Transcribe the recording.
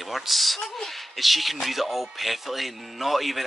Words. And she can read it all perfectly, not even